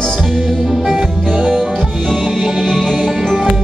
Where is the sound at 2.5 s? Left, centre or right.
Centre.